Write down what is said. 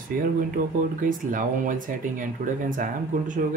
We are going to talk about guys Lava mobile setting, and today friends I am going to show you.